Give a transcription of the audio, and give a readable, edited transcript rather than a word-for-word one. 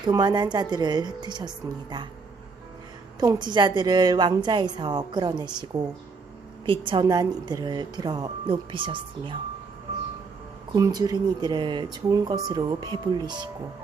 교만한 자들을 흩으셨습니다. 통치자들을 왕좌에서 끌어내시고 비천한 이들을 들어 높이셨으며 굶주린 이들을 좋은 것으로 배불리시고.